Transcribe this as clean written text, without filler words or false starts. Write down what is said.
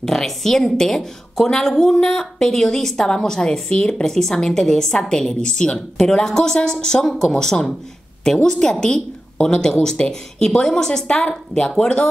reciente con alguna periodista, vamos a decir, precisamente de esa televisión. Pero las cosas son como son, te guste a ti o no te guste. Y podemos estar de acuerdo.